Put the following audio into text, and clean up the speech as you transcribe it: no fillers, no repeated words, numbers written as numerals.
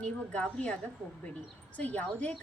ನೀವು ಗಾಬರಿ ಆಗಕ್ಕೆ ಹೋಗಬೇಡಿ. ಸೊ ಯಾವುದೇ.